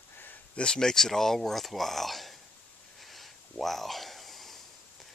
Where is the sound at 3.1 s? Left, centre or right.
Centre.